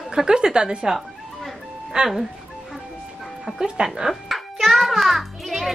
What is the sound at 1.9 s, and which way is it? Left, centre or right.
Speech, right.